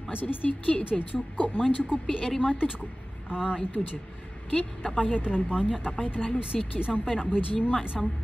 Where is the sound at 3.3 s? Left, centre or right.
Right.